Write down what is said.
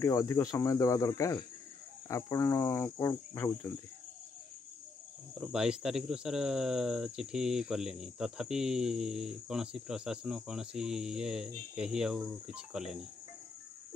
ଟିକେ ଅଧିକ ସମୟ ଦେବା ଦରକାର। ଆପଣ କ'ଣ ଭାବୁଛନ୍ତି? 22 ତାରିଖରୁ ସାର୍ ଚିଠି କଲିଣି, ତଥାପି କୌଣସି ପ୍ରଶାସନ, କୌଣସି ଇଏ କେହି ଆଉ କିଛି କଲେନି।